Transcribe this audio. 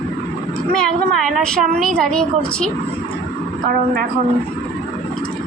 আমি একদম আয়নার সামনেই দাঁড়িয়ে করছি, কারণ এখন।